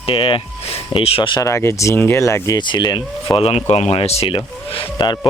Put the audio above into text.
এই শশার আগে ঝিঙ্গে লাগিয়েছিলেন, ফলন কম হয়েছিল। তারপর।